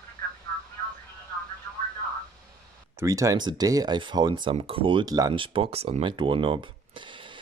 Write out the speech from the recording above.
Three times a day I found some cold lunchbox on my doorknob.